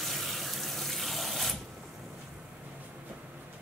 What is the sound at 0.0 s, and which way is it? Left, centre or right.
Water, centre.